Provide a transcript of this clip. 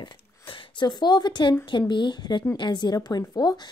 So 4 over 10 can be written as 0.4.